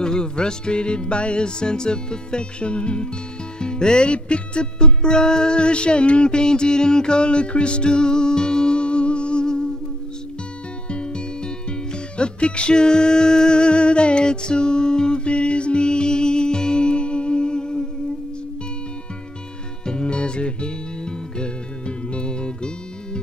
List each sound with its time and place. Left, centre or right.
0.0 s music: left
10.9 s music: left
19.9 s music: left